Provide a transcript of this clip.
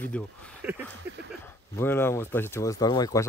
Video. Bă, n-am ăsta și ceva ăsta, numai cu așa.